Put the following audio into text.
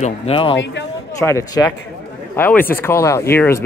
Don't know. I'll try to check. I always just call out years.